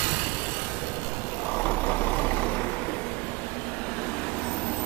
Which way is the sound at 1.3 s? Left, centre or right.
Left.